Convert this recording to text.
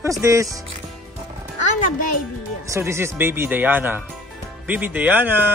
Who's this? Anna baby. So this is baby Diana. Baby Diana.